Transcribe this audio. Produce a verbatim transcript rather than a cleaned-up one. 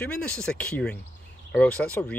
Assuming this is a keyring, or else that's a real.